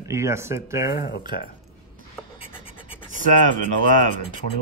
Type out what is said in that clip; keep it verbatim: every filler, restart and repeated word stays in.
You gonna sit there? Okay. seven, eleven, twenty-one.